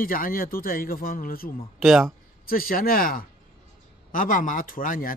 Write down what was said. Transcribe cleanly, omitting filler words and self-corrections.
一家人家都在一个房子里住吗？对呀。这现在啊，俺爸妈突然间。